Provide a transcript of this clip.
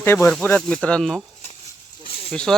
ते भरपूर आहेत मित्रांनो. विश्वास.